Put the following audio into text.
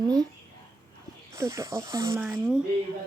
Totoo kong mami.